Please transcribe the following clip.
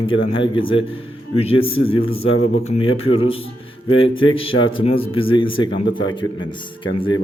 Gelen herkese ücretsiz yıldızname bakımı yapıyoruz. Ve tek şartımız bizi Instagram'da takip etmeniz. Kendinize iyi bakın.